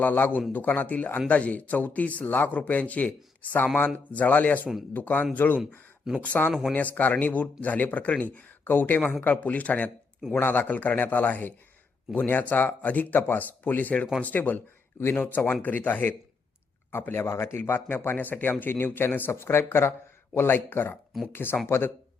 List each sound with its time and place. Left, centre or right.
0.0 s speech: left
6.1 s a man's voice: centre
6.7 s speech: left
16.9 s speech: left